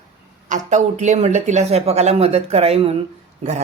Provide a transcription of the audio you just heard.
आत्ता उठले म्हटलं तिला स्वयंपाकाला मदत करावी म्हणून घरात.